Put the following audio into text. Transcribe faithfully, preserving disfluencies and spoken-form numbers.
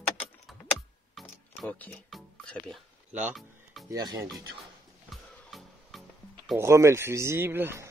Ok, très bien. Là, il n'y a rien du tout. On remet le fusible.